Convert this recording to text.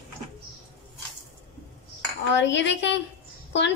और ये देखें कॉर्न।